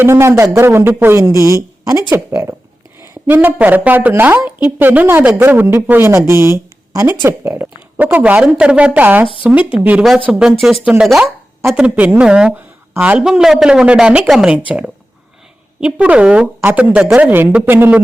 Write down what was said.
Pen నా దగ్గర ఉండిపోయింది అని చెప్పాడు. నిన్న పొరపాటున ఈ పెన్ను నా దగ్గర ఉండిపోయినది అని చెప్పాడు. ఒక వారం తర్వాత సుమిత్ బీరువా శుభ్రం చేస్తుండగా అతని పెన్ను ఆల్బం లోపల ఉండడాన్ని గమనించాడు. ఇప్పుడు అతని దగ్గర రెండు పెన్నులు.